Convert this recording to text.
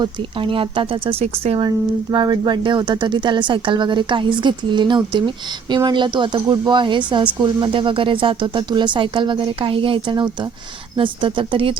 होती. आणि आता त्याचा 6-7 बड्डे होता, तरी त्याला सायकल वगैरे काहीच घेतलेली नव्हती. मी मी म्हणलं, तू आता गुड बॉय आहेस, स्कूलमध्ये वगैरे जातो, तर तुला सायकल वगैरे काही घ्यायचं नसतं तर तरी.